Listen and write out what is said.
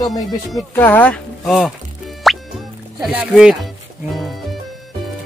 May biskwit ka ha? Oh. Biskwit.